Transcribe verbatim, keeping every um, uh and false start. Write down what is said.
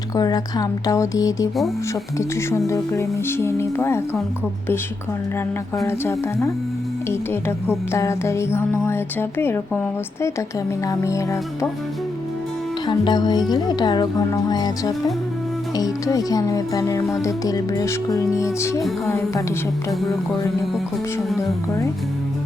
করে রাখা আমটাও দিয়ে দিব। সব কিছু সুন্দর করে মিশিয়ে নিব। এখন খুব বেশিক্ষণ রান্না করা যাবে না। এই তো এটা খুব তাড়াতাড়ি ঘন হয়ে যাবে। এরকম অবস্থায় এটাকে আমি নামিয়ে রাখবো। ঠান্ডা হয়ে গেলে এটা আরও ঘন হয়ে যাবে। এই তো এখানে আমি প্যানের মধ্যে তেল ব্রাশ করে নিয়েছি। এখন আমি পাটিসাপটাগুলো করে নেব খুব সুন্দর করে।